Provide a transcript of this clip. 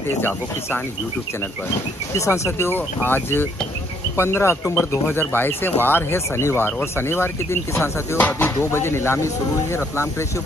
जागो किसान YouTube channel पर। किसान साथियों, आज 15 अक्टूबर 2022 है, वार है शनिवार, और शनिवार के दिन किसान साथियों अभी 2 बजे नीलामी शुरू हुई है रतलाम कृषि।